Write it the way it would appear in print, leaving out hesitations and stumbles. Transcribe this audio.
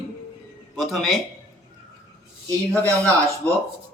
প্রথমে এইভাবে আমরা আসব।